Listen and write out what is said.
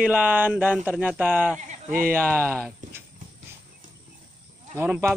Dan ternyata iya. Nomor 4.